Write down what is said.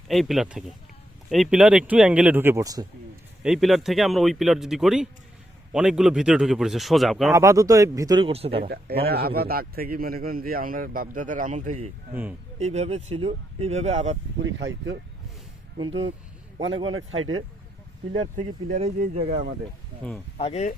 এই পিলার থেকে এই পিলার একটু অ্যাঙ্গেলে ঢুকে পড়ছে। এই পিলার থেকে আমরা ওই পিলার যদি করি, অনেকগুলো ভিতরে ঢুকে পড়েছে সোজা, কারণ আপাতত এই ভিতরে করছে তারা। এরা আবাদ আগ থেকে মনে করেন যে আমরা বাপদাদার আমল থেকে এইভাবে ছিল, এইভাবে আবাদ করে খাইতো। কিন্তু অনেক অনেক সাইডে পিলার থেকে পিলারে যে জায়গা আমাদের আগে।